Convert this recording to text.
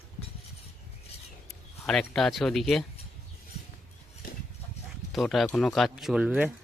আর একটা আছে ওদিকে, তো ওটা এখনও কাজ চলবে।